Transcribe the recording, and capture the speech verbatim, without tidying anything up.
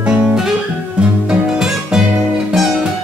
(no speech)